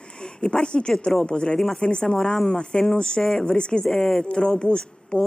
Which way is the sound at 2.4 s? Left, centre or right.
Left.